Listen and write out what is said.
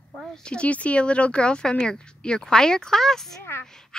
Did you see a little girl from your choir class? Yeah.